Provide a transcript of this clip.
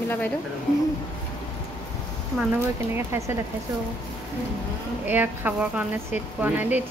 বাইদেউ, মানুহবোৰে কেনেকৈ খাইছে দেখাইছোঁ। এয়া খাবৰ কাৰণে চিট পোৱা নাই দেই।